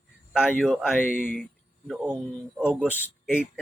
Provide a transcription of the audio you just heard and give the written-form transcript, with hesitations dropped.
Tayo ay noong August 8.